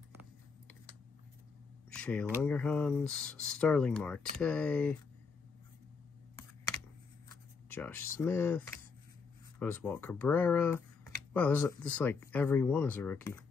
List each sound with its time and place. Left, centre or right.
1.9 s speech: centre
7.7 s speech: centre